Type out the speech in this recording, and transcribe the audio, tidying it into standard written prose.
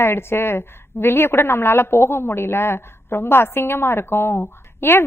ஆயிடுச்சு, வெளியே கூட நம்மளால போக முடியல, ரொம்ப அசிங்கமா இருக்கும். ஏன்?